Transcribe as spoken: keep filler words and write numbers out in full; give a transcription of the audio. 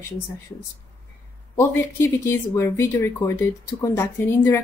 Sessions. All the activities were video recorded to conduct an indirect.